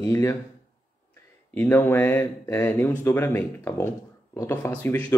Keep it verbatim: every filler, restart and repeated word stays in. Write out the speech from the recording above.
E não é, é nenhum desdobramento, tá bom? Lotofácil Investidor.